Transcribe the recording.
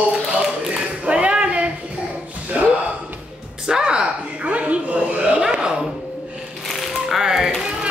Put it on there. Stop. I want to eat one. No. All right.